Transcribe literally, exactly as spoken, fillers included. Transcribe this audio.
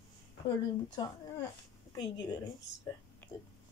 Böyle bir tane bilgi vereyim size.